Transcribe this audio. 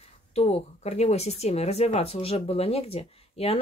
то корневой системе развиваться уже было негде, и она